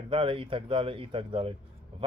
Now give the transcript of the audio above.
Dalej, i tak dalej, i tak dalej.